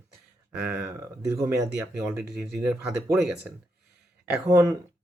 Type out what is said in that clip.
দীর্ঘমেয়াদী আপনি অলরেডি ঋণের ফাঁদে পড়ে গেছেন। এখন